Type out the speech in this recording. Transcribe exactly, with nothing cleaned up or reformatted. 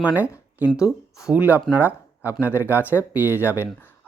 মানে কিন্তু ফুল আপনারা আপনাদের গাছে পেয়ে যাবেন।